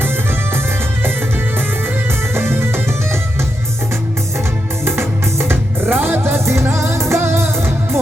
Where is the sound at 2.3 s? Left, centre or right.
Right.